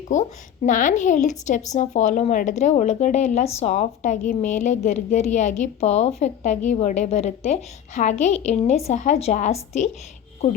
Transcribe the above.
ನಾನು ಹೇಳಿದ ಸ್ಟೆಪ್ಸ್ನ ಫಾಲೋ ಮಾಡಿದ್ರೆ ಒಳಗಡೆ ಎಲ್ಲ ಸಾಫ್ಟಾಗಿ, ಮೇಲೆ ಗರ್ಗರಿಯಾಗಿ, ಪರ್ಫೆಕ್ಟಾಗಿ ವಡೆ ಬರುತ್ತೆ. ಹಾಗೆ ಎಣ್ಣೆ ಸಹ ಜಾಸ್ತಿ.